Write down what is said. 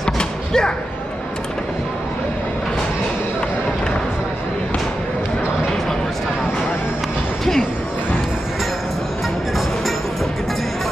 Yeah! It's my first time out.